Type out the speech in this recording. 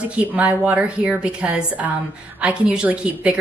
To keep my water here because I can usually keep bigger